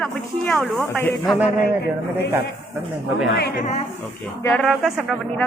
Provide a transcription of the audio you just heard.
เราไปเที่ยวหรือว่าไป โอเคไม่ไม่ไม่ไม่เดี๋ยวเราไม่ได้กลับแป๊บนึงเราไปหาเพื่อนโอเค เดี๋ยวเราก็สำหรับวันนี้เรา